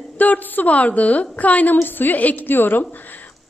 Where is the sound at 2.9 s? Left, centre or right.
Left.